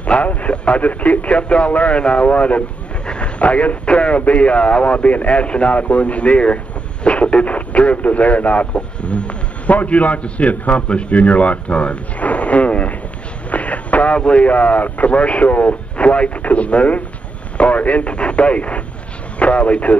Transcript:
I just kept on learning. I wanted to, I guess the term would be, I want to be an astronautical engineer. It's derivative of aeronautical. Mm-hmm. What would you like to see accomplished during your lifetime? Probably commercial flights to the moon or into space. Probably to